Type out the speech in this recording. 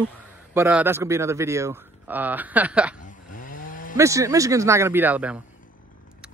But that's going to be another video. Michigan's not going to beat Alabama.